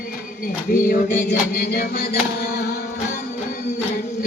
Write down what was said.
നബിയുടെ ജനനമതാ. 12.